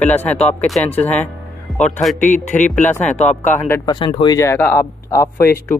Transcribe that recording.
Plus हैं तो आपके चांसेस हैं, और 33 प्लस हैं तो आपका 100% हो ही जाएगा। आप फेज़ 2।